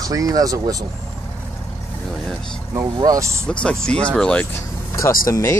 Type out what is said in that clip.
Clean as a whistle. It really is. No rust. Looks like these were like custom made.